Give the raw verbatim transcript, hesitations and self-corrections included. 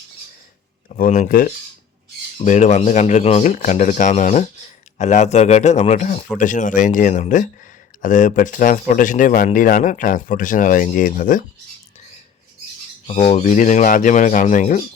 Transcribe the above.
അപ്പോൾ നിങ്ങൾക്ക് ബേഡ് വന്ന് കണ്ടെടുക്കണമെങ്കിൽ കണ്ടെടുക്കാവുന്നതാണ്. അല്ലാത്തവർക്കായിട്ട് നമ്മൾ ട്രാൻസ്പോർട്ടേഷൻ അറേഞ്ച് ചെയ്യുന്നുണ്ട്. അത് പെറ്റ് ട്രാൻസ്പോർട്ടേഷന്റെ വണ്ടിയിലാണ് ട്രാൻസ്പോർട്ടേഷൻ അറേഞ്ച് ചെയ്യുന്നത്. അപ്പോൾ വീഡിയോ നിങ്ങൾ ആദ്യമാണ് കാണുന്നതെങ്കിൽ.